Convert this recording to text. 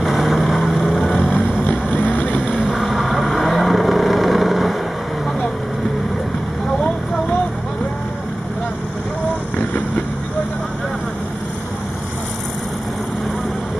(no speech)